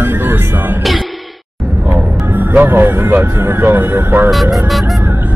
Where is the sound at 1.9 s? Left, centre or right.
Right.